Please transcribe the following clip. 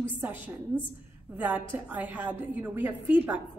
Sessions that I had, you know, we have feedback.